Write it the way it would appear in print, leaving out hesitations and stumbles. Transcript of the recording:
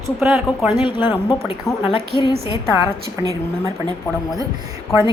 சூப்பராக இருக்கும். குழந்தைங்களுக்குலாம் ரொம்ப பிடிக்கும். நல்லா கீரையும் சேர்த்து அரைச்சி பண்ணிடணும். இந்த மாதிரி பண்ணி போடும்போது குழந்தைங்க.